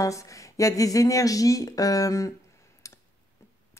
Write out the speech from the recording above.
Il y a des énergies